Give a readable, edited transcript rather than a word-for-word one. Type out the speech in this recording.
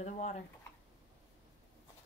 The water.